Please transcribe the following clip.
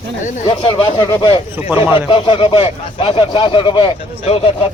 61, 62 रुपये. सुपर माल आहे. 64 रुपये, 65, 66 रुपये, 64.